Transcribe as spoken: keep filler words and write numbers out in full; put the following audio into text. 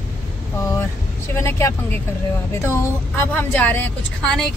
और शिवन्या क्या पंगे कर रहे हो आप? तो अब हम जा रहे हैं कुछ खाने।